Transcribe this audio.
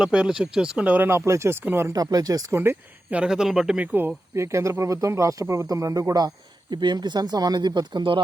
పేర్లు చెక్ చేసుకోండి. ఎవరైనా అప్లై చేసుకున్న వారంటే అప్లై చేసుకోండి. ఈ అర్హతలను బట్టి మీకు కేంద్ర ప్రభుత్వం, రాష్ట్ర ప్రభుత్వం రెండు కూడా ఈ PM Kisan Samman Nidhi పథకం ద్వారా.